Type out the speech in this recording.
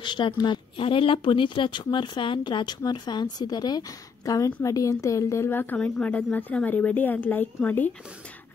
Start ಮಾಡಿ. ಯಾರೆಲ್ಲ Puneeth Rajkumar fan, Rajkumar fans ಇದ್ದಾರೆ, ಕಮೆಂಟ್ ಮಾಡಿ ಅಂತ ಹೇಳ್ದೆ ಅಲ್ವಾ? ಕಮೆಂಟ್ ಮಾಡೋದು ಮಾತ್ರ ಮರಿಬೇಡಿ ಆ್ಯಂಡ್ ಲೈಕ್ ಮಾಡಿ.